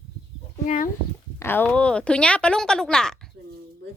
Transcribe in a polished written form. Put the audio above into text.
ยัง เอาถุยาปลาลุงกับลูกหละ เพิ่นเบิด